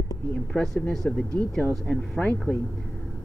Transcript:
The impressiveness of the details, and frankly,